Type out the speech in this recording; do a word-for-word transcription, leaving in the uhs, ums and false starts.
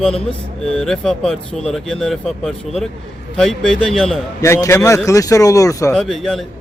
Tabanımız e, Refah Partisi olarak, Yeniden Refah Partisi olarak Tayyip Bey'den yana. Yani Kemal Kılıçdaroğlu olursa. Tabii yani.